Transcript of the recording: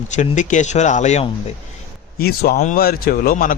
చండికేశ్వర ఆలయం ఉంది. ఈ స్వామివారి చెవిలో మన